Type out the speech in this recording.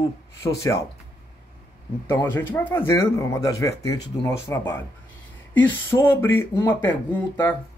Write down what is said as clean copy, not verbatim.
social. Então a gente vai fazendo, é uma das vertentes do nosso trabalho. E sobre uma pergunta.